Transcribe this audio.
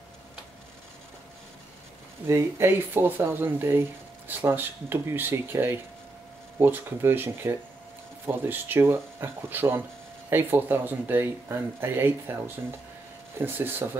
The A4000D/WCK water conversion kit for the Stewart Aquatron A4000D and A8000 consists of